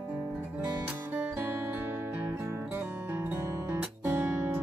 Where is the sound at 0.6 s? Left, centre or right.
Right.